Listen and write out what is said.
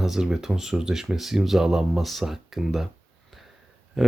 Hazır beton sözleşmesi imzalanması hakkında.